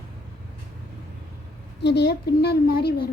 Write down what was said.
இதையே பின்னல் மாதிரி வரும்.